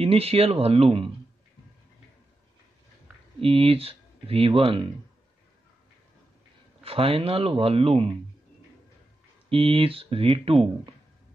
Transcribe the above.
Initial volume is V1, final volume is V2.